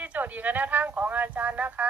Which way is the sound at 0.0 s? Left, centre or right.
Right.